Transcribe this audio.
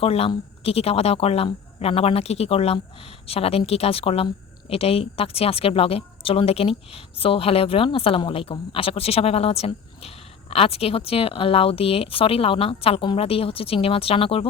করলাম, কী কী খাওয়া দাওয়া করলাম, রান্নাবান্না কী কী করলাম, সারাদিন কী কাজ করলাম, এটাই থাকছে আজকের ব্লগে। চলুন দেখে নিই। So hello everyone, আসসালামু আলাইকুম। আশা করছি সবাই ভালো আছেন। আজকে হচ্ছে লাউ দিয়ে, সরি লাউ না, চাল কুমড়া দিয়ে হচ্ছে চিংড়ি মাছ রান্না করব।